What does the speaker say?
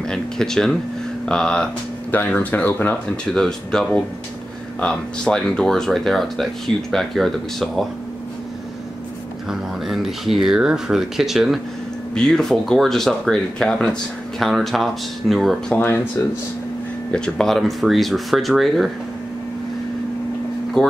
And kitchen. Dining room's going to open up into those double sliding doors right there out to that huge backyard that we saw. Come on into here for the kitchen. Beautiful, gorgeous upgraded cabinets, countertops, newer appliances. You got your bottom freeze refrigerator.